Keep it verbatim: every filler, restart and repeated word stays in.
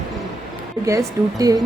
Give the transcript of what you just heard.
Gas duty.